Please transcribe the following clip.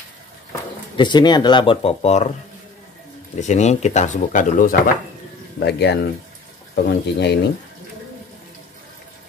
Di sini adalah baut popor. Di sini kita harus buka dulu sahabat bagian penguncinya ini.